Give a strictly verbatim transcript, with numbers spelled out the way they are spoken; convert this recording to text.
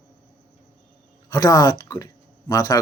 হঠাৎ করে মাথা।